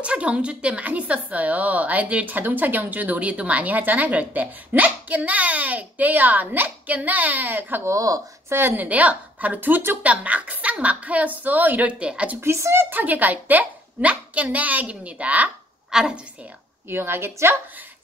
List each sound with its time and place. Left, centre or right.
0.0 s a woman's voice: right
7.8 s speech: right
8.5 s a woman's voice: right
8.8 s a woman's voice: right
12.4 s speech: right
12.9 s a woman's voice: right
15.9 s a woman's voice: centre
16.9 s a woman's voice: right